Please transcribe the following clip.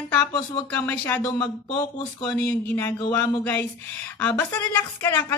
Tapos, huwag ka masyado mag-focus kung ano yung ginagawa mo, guys. Basta relax ka lang.